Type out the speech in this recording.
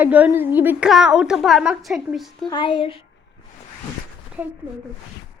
Gördüğünüz gibi Kaan orta parmak çekmişti. Hayır. Çekmedim.